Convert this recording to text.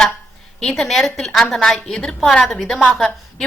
இந்த நேரத்தில் அந்த நாய் எதிர்பாராத விதமாக